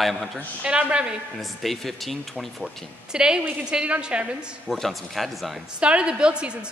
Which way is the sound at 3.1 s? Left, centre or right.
Centre.